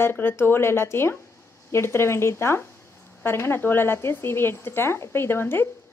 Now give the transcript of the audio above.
இருக்கிற தோல் எல்லாத்தையும் எடுத்துட வேண்டியது தான். பாருங்கள், நான் தோல் எல்லாத்தையும் சீவி எடுத்துட்டேன். இப்போ இதை வந்து